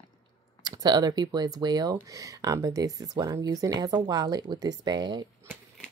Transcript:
to other people as well. But this is what I'm using as a wallet with this bag.